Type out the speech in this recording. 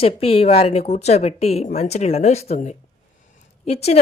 చెప్పి వారిని కూర్చోబెట్టి మంచినీళ్లను ఇస్తుంది. ఇచ్చిన.